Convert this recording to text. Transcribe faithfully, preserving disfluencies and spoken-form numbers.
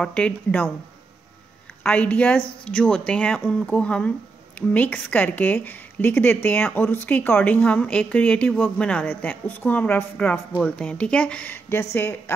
Down. Ideas जो होते हैं उनको हम मिक्स करके लिख देते हैं और उसके अकॉर्डिंग हम एक क्रिएटिव वर्क बना लेते हैं, उसको हम रफ ड्राफ्ट बोलते हैं, ठीक है। जैसे।